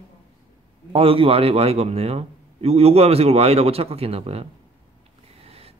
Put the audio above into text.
아, 여기 y가 없네요. 요거 하면서 이걸 y라고 착각했나 봐요.